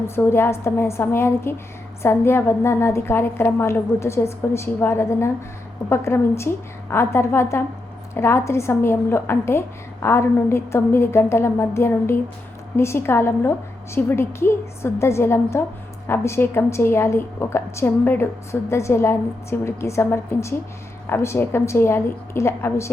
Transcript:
సూర్యాస్తమయ సమయానికి సంధ్యావందనాది కార్యక్రమాలు గుర్తు చేసుకుని శివారాధన ఉపక్రమించి ఆ తర్వాత రాత్రి సమయంలో అంటే 6 నుండి 9 గంటల మధ్య నుండి నిశికాలంలో శివుడికి శుద్ధ జలంతో అభిషేకం చేయాలి. ఒక చెంబెడు శుద్ధ జలాన్ని శివుడికి సమర్పించి అభిషేకం చేయాలి. ఇలా అభిషేకం.